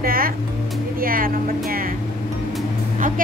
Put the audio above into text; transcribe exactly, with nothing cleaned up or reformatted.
Ada, ini dia nomornya. Oke.